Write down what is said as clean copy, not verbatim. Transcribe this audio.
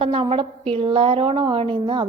അപ്പം നമ്മുടെ പിള്ളേരോണമാണ് ഇന്ന്.